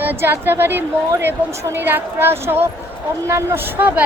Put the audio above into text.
যাত্রাবাড়ি মোড় এবং শনির আখড়া সহ অন্যান্য সব।